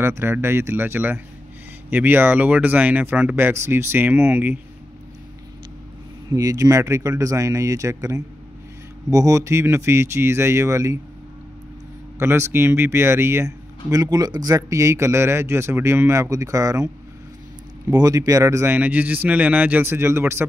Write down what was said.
Thread है, ये तिल्ला चला है। ये भी all over design है, front back sleeve same होंगी। ये ज्योमेट्रिकल डिज़ाइन है, ये चेक करें, बहुत ही नफीस चीज़ है ये वाली। कलर स्कीम भी प्यारी है, बिल्कुल एग्जैक्ट यही कलर है जो ऐसे वीडियो में मैं आपको दिखा रहा हूँ। बहुत ही प्यारा डिज़ाइन है। जिस जिसने लेना है जल्द से जल्द व्हाट्सएप।